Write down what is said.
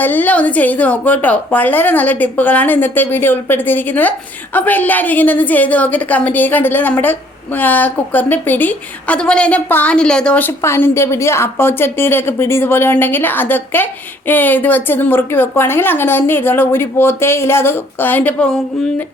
എല്ലാം ഒന്ന് ചെയ്ത് നോക്കൂ കേട്ടോ. വളരെ നല്ല ടിപ്പുകളാണ് ഇന്നത്തെ വീഡിയോ ഉൾപ്പെടുത്തിയിരിക്കുന്നത്. അപ്പോൾ എല്ലാവരും ഇങ്ങനെ ഒന്ന് ചെയ്ത് നോക്കിയിട്ട് കമൻറ്റ് ചെയ്യുക. കണ്ടില്ലേ നമ്മുടെ കുക്കറിന്റെ പിടി, അതുപോലെ തന്നെ പാനില്ലേ, ദോശപ്പാനിന്റെ പിടി, അപ്പച്ചട്ടിയുടെയൊക്കെ പിടി ഇതുപോലെ ഉണ്ടെങ്കിൽ അതൊക്കെ ഇത് വെച്ചൊന്ന് മുറുക്കി വെക്കുവാണെങ്കിൽ അങ്ങനെ തന്നെ ഇരുന്നോളൂ. ഊരി പോത്തേ ഇല്ല. അത് അതിന്റെ.